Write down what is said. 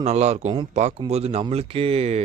நல்லாயிருக்கும். பார்க்கும்போது நம்மளுக்கே.